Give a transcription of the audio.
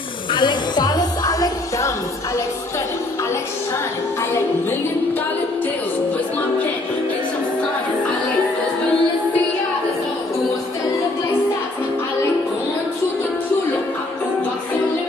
I like dollars, I like diamonds, I like stunning, I like shining, I like million-dollar deals. Where's my pen? Bitch, I'm signing. I like those Balenciagas, the ones that look like socks. I like going to the Tula, I put rocks on.